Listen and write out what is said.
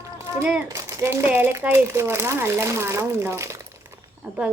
പിന്നെ 2 ഏലക്കായ ഇട്ട് പറഞ്ഞാൽ നല്ല മണം ഉണ്ടാവും. അപ്പോൾ.